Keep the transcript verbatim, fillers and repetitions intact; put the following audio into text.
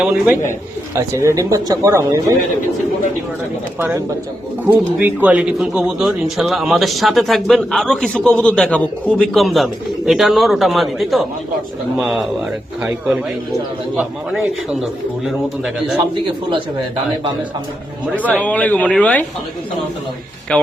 মনির ভাই? আচ্ছা, এটা ডিম বাচ্চা করা মনির ভাই? পারেন, খুবই কোয়ালিটিফুল কবুতর। ইনশাল্লাহ আমাদের সাথে থাকবেন, আরো কিছু কবুতর দেখাবো খুবই কম দামে। এটা নর, ওটা মাদি, তাই তো? মা আর হাই কোয়ালিটি, অনেক সুন্দর ফুলের মতন দেখা যায়। সব দিকে ফুল আছে ভাই, ডানে বামে সামনে। মনির ভাই, আসসালামু আলাইকুম মনির ভাই। ওয়ালাইকুম সালাম। কেমন?